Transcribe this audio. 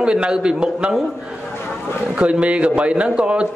វានៅពីមុខហ្នឹង ឃើញមេក្របីហ្នឹងក៏